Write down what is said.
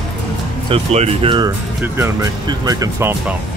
This lady here, she's making som tam.